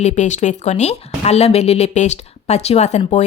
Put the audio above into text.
Paste వేసుకొని అల్లం వెల్లుల్లి పేస్ట్ పచ్చివాసన పోయే.